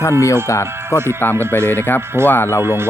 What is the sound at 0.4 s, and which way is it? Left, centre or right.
Speech, left.